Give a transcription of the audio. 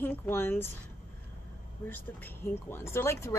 Pink ones. Where's the pink ones? They're like